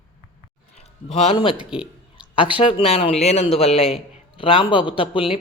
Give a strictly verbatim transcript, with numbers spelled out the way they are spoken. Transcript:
భానుమతికి అక్షర జ్ఞానం లేనందువల్లే రాంబాబు తప్పుల్ని.